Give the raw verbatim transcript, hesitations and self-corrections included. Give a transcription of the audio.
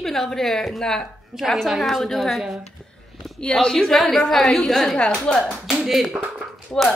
Been over there not. I told her I would do her. Yeah, oh, she's you done it. Her oh, you done it. House. What? You did it. What?